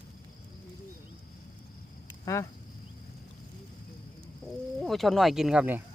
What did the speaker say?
ฮะ โอ้ ปลาช่อนน้อยกินครับนี่